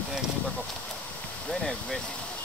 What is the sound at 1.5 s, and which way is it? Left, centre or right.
Speech, centre.